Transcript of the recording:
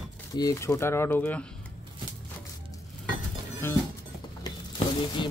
ये एक छोटा रॉड हो गया और एक ये।